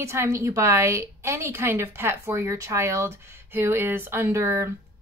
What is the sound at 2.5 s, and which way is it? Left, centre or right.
Speech, right.